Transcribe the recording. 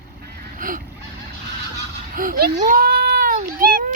Вау!